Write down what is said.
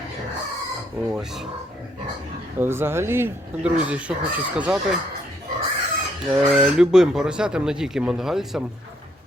Ось. Взагалі, друзі, що хочу сказати. Любим поросятам, не тільки мангальцям.